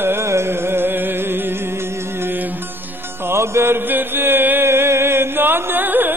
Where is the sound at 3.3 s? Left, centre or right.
Right.